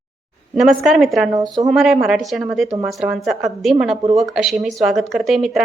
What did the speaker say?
नमस्कार मित्रांनो, सोहमारा मराठी चॅनलमध्ये तुम्हा सर्वांचं अगदी मनपूर्वक असे मी स्वागत करते. मित्रांनो.